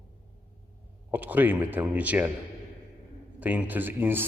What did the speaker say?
Odkryjmy tę niedzielę, tę.